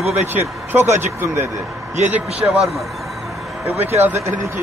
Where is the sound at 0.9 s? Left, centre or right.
Right.